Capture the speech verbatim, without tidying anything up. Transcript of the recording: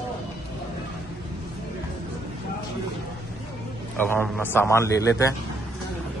अब हम अपना सामान ले लेते हैं।